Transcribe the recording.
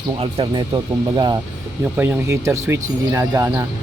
Alternator, kumbaga yung kanyang heater switch hindi nagana.